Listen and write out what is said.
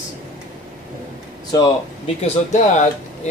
So because of that,